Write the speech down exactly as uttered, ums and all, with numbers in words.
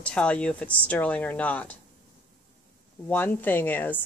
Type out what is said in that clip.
Tell you if it's sterling or not. One thing is,